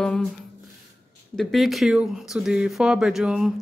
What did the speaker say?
The BQ to the 4-bedroom.